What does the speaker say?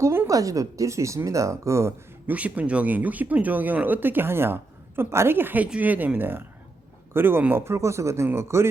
19분까지도 뛸 수 있습니다. 그 60분 조깅, 60분 조깅을 어떻게 하냐? 좀 빠르게 해 주셔야 됩니다. 그리고 뭐 풀코스 같은 거 거리.